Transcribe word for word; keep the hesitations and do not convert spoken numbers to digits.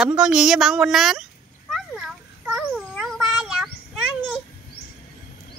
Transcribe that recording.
Lụm con gì vậy bạn Quỳnh Anh? Có một con con ba là nó đi.